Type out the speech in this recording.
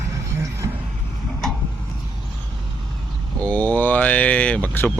โอ้ย บักซุป